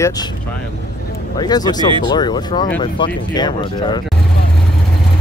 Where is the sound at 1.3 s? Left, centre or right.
Centre.